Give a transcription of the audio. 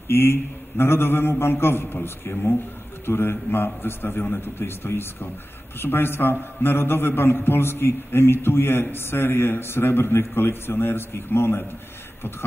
I Narodowemu Bankowi Polskiemu, który ma wystawione tutaj stoisko. Proszę Państwa, Narodowy Bank Polski emituje serię srebrnych kolekcjonerskich monet pod